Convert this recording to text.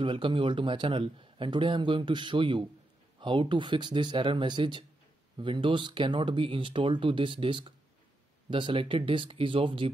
Welcome you all to my channel, and today I am going to show you how to fix this error message: Windows cannot be installed to this disk. The selected disk is of